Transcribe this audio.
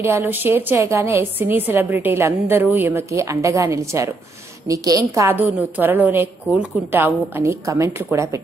మీడియాలో షేర్ చేయగానే సినీ సెలబ్రిటీలందరూ ఈమెకి అండగా నిలిచారు. నీకేం కాదు, నువ్వు త్వరలోనే కోలుకుంటావు అని కమెంట్లు కూడా పెట్టారు.